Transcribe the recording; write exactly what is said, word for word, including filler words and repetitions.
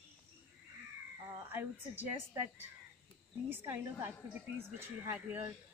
Uh, I would suggest that these kind of activities which we had here.